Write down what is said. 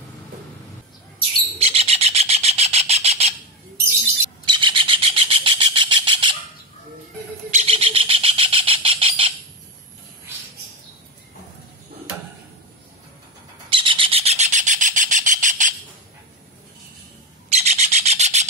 (no speech)